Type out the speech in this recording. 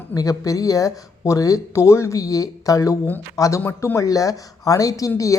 மிகப்பெரிய ஒரு தோல்வியே தழுவும். அது மட்டுமல்ல, அனைத்திந்திய.